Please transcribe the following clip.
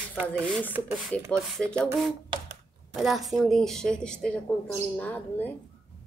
Fazer isso porque pode ser que algum pedacinho de enxerto esteja contaminado, né?